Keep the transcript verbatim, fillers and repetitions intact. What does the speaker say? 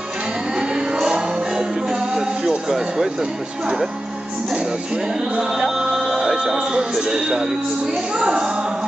Là-dessus, on fait un souhait, ça, ça suffirait. C'est un souhait. Ouais, c'est un souhait, c'est le- c'est un rythme.